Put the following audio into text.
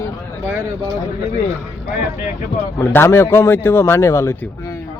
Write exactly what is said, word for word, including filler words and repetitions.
বাইরে ভালো। মানে দামে কম হইতে, মানে ভালো হইতে। হ্যাঁ।